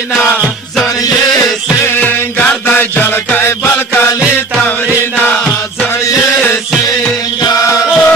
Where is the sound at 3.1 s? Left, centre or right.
Left.